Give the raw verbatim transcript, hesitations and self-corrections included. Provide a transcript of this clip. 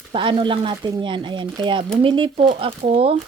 Paano lang natin yan. Ayan. Kaya bumili po ako.